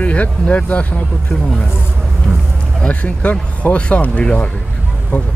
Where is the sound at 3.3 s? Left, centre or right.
Left.